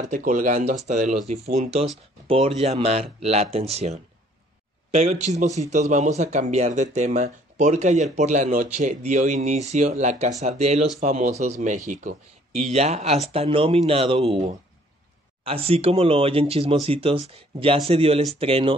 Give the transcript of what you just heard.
Colgando hasta de los difuntos por llamar la atención. Pero chismositos, vamos a cambiar de tema porque ayer por la noche dio inicio la Casa de los Famosos México y ya hasta nominado hubo. Así como lo oyen, chismositos, ya se dio el estreno.